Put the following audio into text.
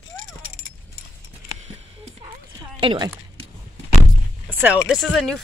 Anyway, so this is a new